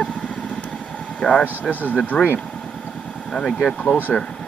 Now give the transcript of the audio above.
Guys, this is the dream. Let me get closer.